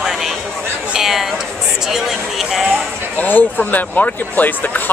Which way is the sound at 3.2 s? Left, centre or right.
Left.